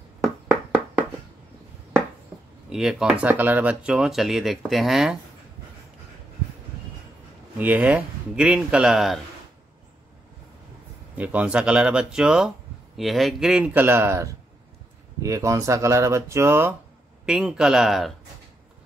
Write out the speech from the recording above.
ये कौन सा कलर है बच्चों? चलिए देखते हैं। ये है ग्रीन कलर। ये कौन सा कलर है बच्चों? ये है ग्रीन कलर। ये कौन सा कलर है बच्चों? Pink colour.